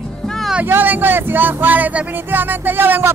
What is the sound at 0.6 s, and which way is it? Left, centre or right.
Speech, right.